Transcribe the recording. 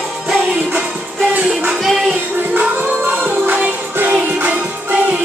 Baby, baby, baby, no way, baby, baby.